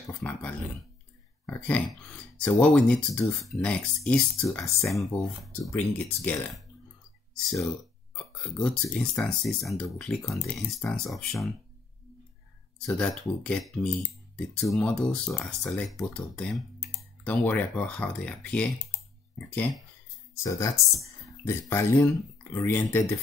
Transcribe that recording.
Of my balloon. Okay, so what we need to do next is to assemble, to bring it together. So go to instances and double click on the instance option. So that will get me the two models. So I select both of them. Don't worry about how they appear. Okay, so that's the balloon oriented.